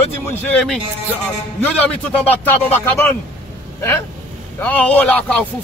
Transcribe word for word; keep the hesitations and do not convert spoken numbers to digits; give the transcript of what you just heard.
Yo di moun Jérémie, yo dòmi tout anba tab, anba kabann. Hein? Anwo la Carrefour.